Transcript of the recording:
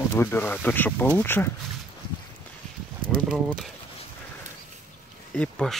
Вот выбираю тот, что получше. Выбрал вот. И пошел.